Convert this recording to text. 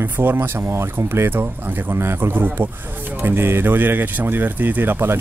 In forma, siamo al completo anche col gruppo, quindi devo dire che ci siamo divertiti, la palla.